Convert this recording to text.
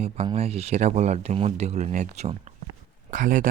বাংলাদেশের সেরা বোলারদের মধ্যে হলেন একজন। খালেদ।